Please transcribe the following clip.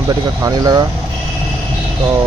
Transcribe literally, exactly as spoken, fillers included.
बैठ कर खाने लगा। तो।